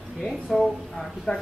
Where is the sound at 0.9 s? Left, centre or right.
Centre.